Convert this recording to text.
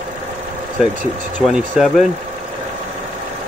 Takes it to 27.